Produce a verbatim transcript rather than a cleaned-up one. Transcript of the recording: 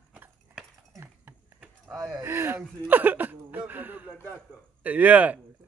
Alright, thanks, man. Double, double, that. Yeah.